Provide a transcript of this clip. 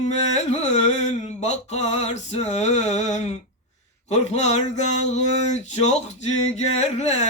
Melül bakarsın. Kırklar dağı çok cigerler.